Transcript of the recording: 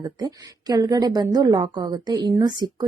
ಆಗುತ್ತೆ, ಕೆಳಗಡೆ ಬಂದು ಲಾಕ್ ಆಗುತ್ತೆ. ಇನ್ನೂ ಸಿಕ್ಕು.